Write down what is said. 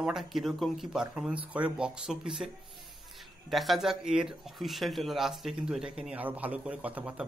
সিনেমাটা কীরকম কি পারফরমেন্স করে বক্স অফিসে দেখা যাক। এর অফিসিয়াল ট্রেলার আসলে কিন্তু এটাকে নিয়ে আরো ভালো করে কথাবার্তা।